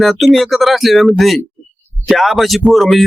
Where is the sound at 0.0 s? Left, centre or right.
Centre.